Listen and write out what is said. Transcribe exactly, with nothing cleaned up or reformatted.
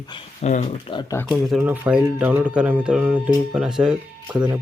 टाकून मित्रांनो file download करा मित्रांनो. तुम्ही पण असं खतरनाक.